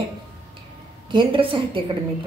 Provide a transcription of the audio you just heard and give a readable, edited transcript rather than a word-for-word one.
ಕೇಂದ್ರ ಸಾಹಿತ್ಯ ಅಕಾಡೆಮಿ.